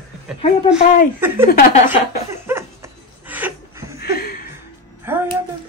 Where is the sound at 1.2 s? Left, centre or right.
Centre.